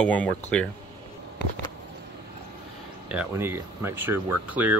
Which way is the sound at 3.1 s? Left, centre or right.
Centre.